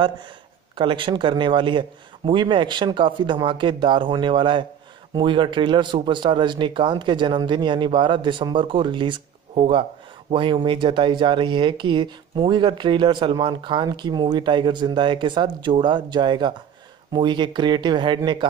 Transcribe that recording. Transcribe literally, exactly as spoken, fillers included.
Collection करने वाली है। मूवी में एक्शन काफ़ी धमाकेदार होने वाला है। मूवी का ट्रेलर सुपरस्टार रजनीकांत के जन्मदिन यानी बारह दिसंबर को रिलीज होगा। वहीं उम्मीद जताई जा रही है कि मूवी का ट्रेलर सलमान खान की मूवी टाइगर जिंदा है के साथ जोड़ा जाएगा। मूवी के क्रिएटिव हेड ने कहा।